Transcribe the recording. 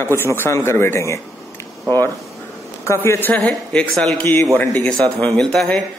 कुछ नुकसान कर बैठेंगे। और काफ़ी अच्छा है, 1 साल की वारंटी के साथ हमें मिलता है।